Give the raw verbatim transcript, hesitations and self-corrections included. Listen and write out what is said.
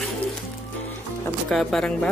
Kita buka bareng-bareng.